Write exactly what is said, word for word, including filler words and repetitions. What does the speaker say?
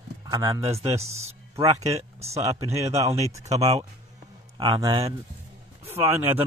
And then there's this bracket set up in here that'll need to come out. And then finally, I don't